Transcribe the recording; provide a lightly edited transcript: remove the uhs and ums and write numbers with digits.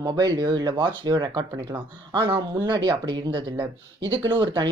மொபைல்லையோ இல்லை வாட்ச்லேயோ ரெக்கார்ட் பண்ணிக்கலாம். ஆனால் முன்னாடி அப்படி இருந்ததில்லை. இதுக்குன்னு ஒரு தனி.